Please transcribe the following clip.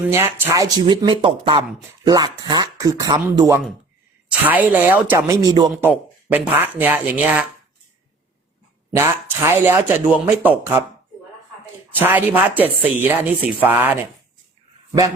เนี้ยใช้ชีวิตไม่ตกต่ำหลักฮะคือค้ำดวง ใช้แล้วจะไม่มีดวงตกเป็นพระเนี่ยอย่างเงี้ยฮะ นะใช้แล้วจะดวงไม่ตกครับ ถือว่าราคาเป็น ใช่ที่พระเจ็ดสีนะอันนี้สีฟ้าเนี่ย แบ่ง